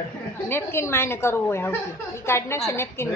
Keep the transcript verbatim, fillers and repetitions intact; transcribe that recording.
નેપકિનમાં એને કરવું હોય આવતી એ કાઢ નાખશે નેપકિન.